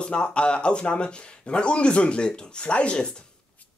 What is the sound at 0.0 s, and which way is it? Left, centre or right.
Speech, left.